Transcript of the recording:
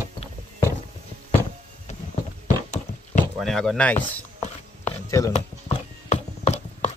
When you go nice, I'm telling you.